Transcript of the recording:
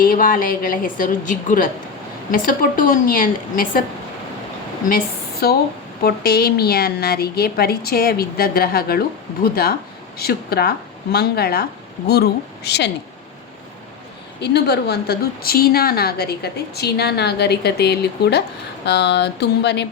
ದೇವಾಲಯಗಳ ಹೆಸರು ಜಿಗ್ಗುರತ್. ಮೆಸೊಪೊಟೇಮಿಯನ್ನರಿಗೆ ಪರಿಚಯವಿದ್ದ ಗ್ರಹಗಳು ಬುಧ, ಶುಕ್ರ, ಮಂಗಳ, ಗುರು, ಶನಿ. ಇನ್ನು ಬರುವಂಥದ್ದು ಚೀನಾ ನಾಗರಿಕತೆ. ಚೀನಾ ನಾಗರಿಕತೆಯಲ್ಲಿ ಕೂಡ ತುಂಬಾ.